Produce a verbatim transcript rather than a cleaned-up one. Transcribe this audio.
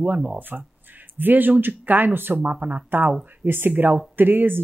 Lua nova. Veja onde cai no seu mapa natal esse grau treze.